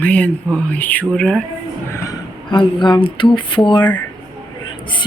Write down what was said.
Ayan po ang itsura. Hanggang 2, 4,